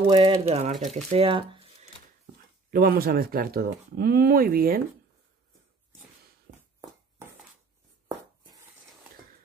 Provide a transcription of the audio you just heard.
De la marca que sea. Lo vamos a mezclar todo muy bien.